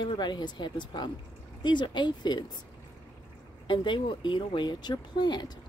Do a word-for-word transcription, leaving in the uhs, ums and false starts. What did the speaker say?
Everybody has had this problem. These are aphids, and they will eat away at your plant.